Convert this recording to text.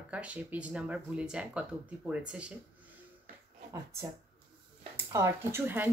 দরকার, সে page number ভুলে যায় কত অবধি পড়েছে সে। আচ্ছা, আর কিছু হ্যান্ড